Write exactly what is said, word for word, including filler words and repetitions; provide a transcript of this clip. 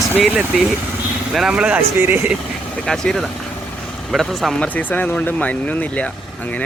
കാശ്മീരിലെത്തി. ഇതാണ് നമ്മളെ കാശ്മീർ. കാശ്മീർ ഇതാ. ഇവിടെ ഇപ്പോൾ സമ്മർ സീസൺ ആയതുകൊണ്ട് മഞ്ഞൊന്നുമില്ല അങ്ങനെ.